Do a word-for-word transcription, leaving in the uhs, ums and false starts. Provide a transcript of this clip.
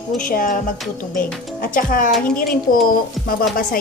Po siya magtutubig. At saka hindi rin po mababasa.